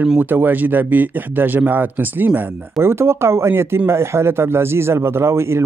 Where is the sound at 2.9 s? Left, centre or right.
Right.